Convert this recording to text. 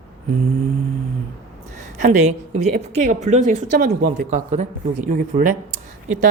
한데 그럼 이제 FK가 불연속의 숫자만 좀 구하면 될 것 같거든. 여기 볼래? 일단.